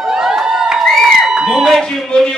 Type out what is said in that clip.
Mumbai ची मुलगी.